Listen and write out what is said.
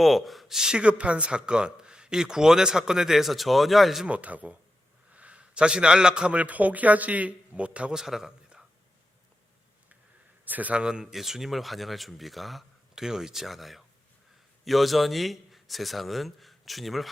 시급한 사건, 이 구원의 사건에 대해서 전혀 알지 못하고 자신의 안락함을 포기하지 못하고 살아갑니다. 세상은 예수님을 환영할 준비가 되어 있지 않아요. 여전히 세상은 주님을